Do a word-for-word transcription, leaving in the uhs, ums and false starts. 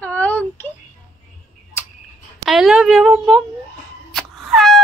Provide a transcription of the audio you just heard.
Okay. I love you, Mom.